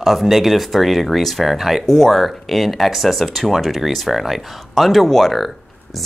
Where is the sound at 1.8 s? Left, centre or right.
Centre.